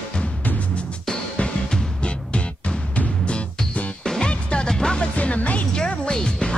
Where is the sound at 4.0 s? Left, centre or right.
Centre.